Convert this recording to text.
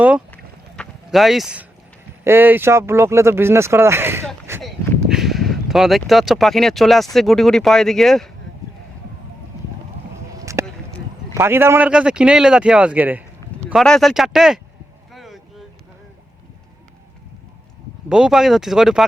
Guys, এই সব লোকলে তো বিজনেস করা যায়। তোমরা দেখতে পাচ্ছ পাখি নিয়ে চলে আসছে গুটি গুটি পায়ে দিকে। পাখি তার মানে কাছে কিনে এলে যাচ্ছি আজকে রে। কটা তাহলে? চারটে। বহু পাখি ধরছিস, কয়টা?